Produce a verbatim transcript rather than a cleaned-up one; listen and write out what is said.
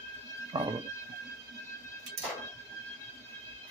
அவ்வளோ.